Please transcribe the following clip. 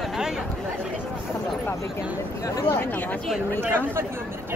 हम काबे के अंदर नमाज़ पढ़ने का।